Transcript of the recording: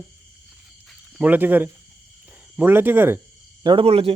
Bullet കയറി, bullet കയറി. എവിടെ ബുള്ളറ്റ്?